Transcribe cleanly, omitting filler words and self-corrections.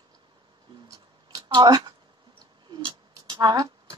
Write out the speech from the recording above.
Hao. Hao.